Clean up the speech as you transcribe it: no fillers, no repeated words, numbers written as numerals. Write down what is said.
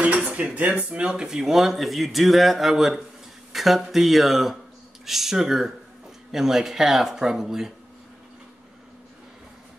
Use condensed milk if you want. If you do that, I would cut the sugar in like half probably.